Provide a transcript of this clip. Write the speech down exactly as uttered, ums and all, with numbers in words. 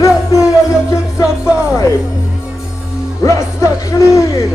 Let me hear you give some vibe. Rasta clean.